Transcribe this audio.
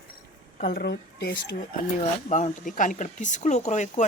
Colour taste అన్నీ బాగుంటుంది. కానీ ఇక్కడ పిసుకులు ఒకరు ఎక్కువ.